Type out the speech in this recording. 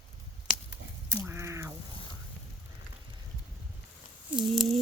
Wow.